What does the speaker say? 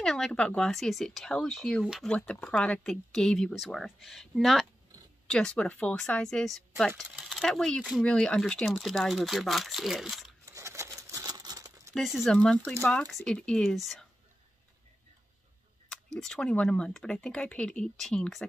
Thing I like about Glossy is it tells you what the product they gave you is worth. Not just what a full size is, but that way you can really understand what the value of your box is. This is a monthly box. It is, I think it's 21 a month, but I think I paid 18 because I